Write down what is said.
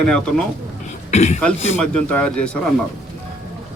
అనే అతను కల్తీ మద్యం తయారు చేశారు అన్నారు.